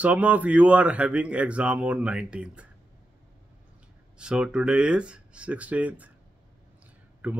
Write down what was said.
Some of you are having exam on 19th. So today is 16th. Tomorrow.